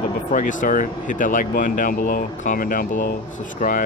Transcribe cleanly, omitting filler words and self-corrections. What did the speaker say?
But before I get started, hit that like button down below, comment down below, subscribe.